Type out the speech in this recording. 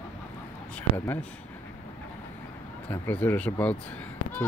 It's quite nice. Temperature is about 2.